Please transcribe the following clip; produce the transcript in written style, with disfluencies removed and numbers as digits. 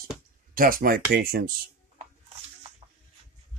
Test my patience.